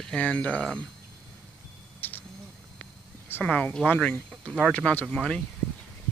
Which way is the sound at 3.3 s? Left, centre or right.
Left.